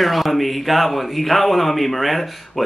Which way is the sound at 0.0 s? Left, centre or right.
Centre.